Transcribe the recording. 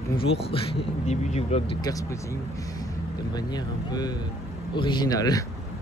Bonjour, début du vlog de Carspotting de manière un peu originale.